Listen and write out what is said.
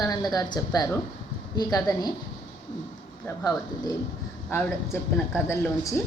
ఆనంద గారు చెప్పారు ఈ కథని. ప్రభావతి దేవి ఆవిడ చెప్పిన కథల్లోంచి.